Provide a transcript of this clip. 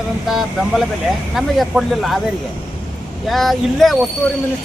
ಆದಂಥ ಬೆಂಬಲ ಬೆಲೆ ನಮಗೆ ಕೊಡಲಿಲ್ಲ ಹಾವೇರಿಗೆ. ಇಲ್ಲೇ ಉಸ್ತುವಾರಿ ಮಿನಿಸ್ಟರ್.